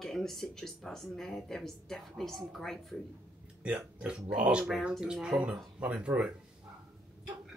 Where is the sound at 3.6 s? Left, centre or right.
Centre.